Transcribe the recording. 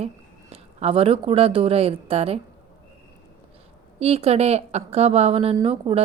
ಅವರು ಕೂಡ ದೂರ ಇರ್ತಾರೆ. ಈ ಕಡೆ ಅಕ್ಕ ಭಾವನನ್ನು ಕೂಡ.